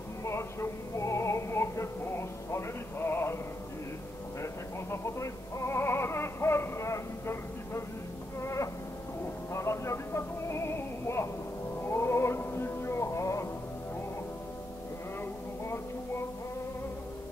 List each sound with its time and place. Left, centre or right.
0.2 s music: left
4.9 s music: left
8.4 s a sound: left
9.5 s music: left